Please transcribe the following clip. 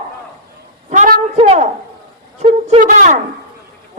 사랑채, 춘추관,